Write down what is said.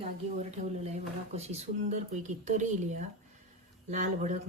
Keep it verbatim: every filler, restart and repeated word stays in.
आगीवर ठेवलेलं आहे. बघा कशी सुंदरपैकी तरी इली हा. लाल भडक.